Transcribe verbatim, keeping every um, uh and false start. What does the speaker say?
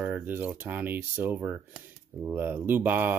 There's Ohtani, silver, Luba.